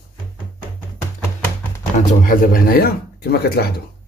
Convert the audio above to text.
هانتوما بحال دابا هنايا كما كتلاحظوا.